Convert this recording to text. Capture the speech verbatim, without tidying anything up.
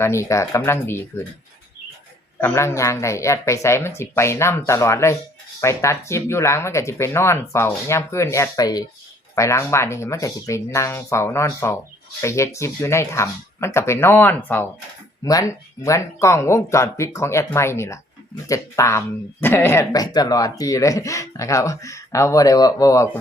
ตอนนี้ก็กำลังดีขึ้น กำลังย่างได้แอดไปไสมันสิไปนำตลอดเลย ไปตัดคลิปอยู่หลังมันก็สิไปนอนเฝ้ายามคืนแอดไป ไปหลังบ้านนี่มันก็สิไปนั่งเฝ้านอนเฝ้า ไปเฮ็ดคลิปอยู่ในถ้ำมันก็ไปนอนเฝ้า เหมือนเหมือนกล้องวงจรปิดของแอดไม่นี่ล่ะ มันจะตาม แอดไปตลอดที่เลยนะครับ เอาบ่ได้ว่าบ่ว่า